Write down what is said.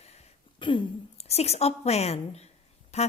Six of Wands.